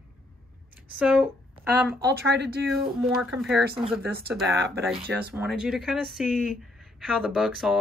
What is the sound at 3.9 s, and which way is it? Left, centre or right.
Speech, right.